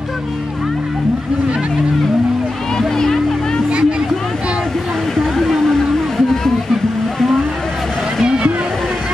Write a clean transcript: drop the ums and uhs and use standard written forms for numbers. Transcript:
Yang sudah saya bilang tadi, mama-mama geser ke belakang. Ya, biar.